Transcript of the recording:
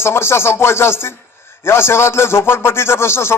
समस्या संपवायच्या असतील, या शहरातले झोपडपट्टीचे प्रश्न.